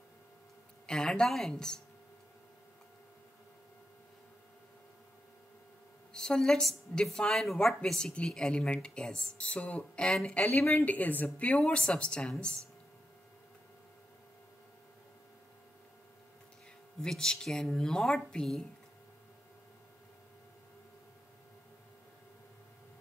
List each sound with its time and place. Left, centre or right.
0.8 s a woman's voice: centre
6.1 s a woman's voice: centre
10.6 s a woman's voice: left
10.9 s a woman's voice: left
17.0 s a woman's voice: centre